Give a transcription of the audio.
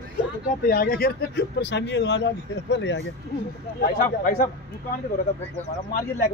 तो कहते आ गया फिर परेशानी है तो आ जा पहले आ गया। भाई साहब, दुकान के दौरे का मारा मारिए लेग।